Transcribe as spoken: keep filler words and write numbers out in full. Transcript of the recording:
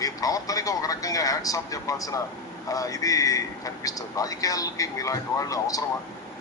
మీ ప్రవర్తనకి ఒక రకంగా hats off చెప్పాల్సిన ఆ, ఇది కనిపిస్తుంది. రాజకీయాలకి మీలాంటి వాళ్ళు అవసరమా?